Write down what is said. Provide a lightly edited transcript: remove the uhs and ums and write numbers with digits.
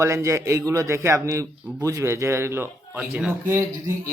বলেন যে এইগুলো দেখে আপনি বুঝবে যে এগুলো অরিজিনাল। এগুলোকে যদি।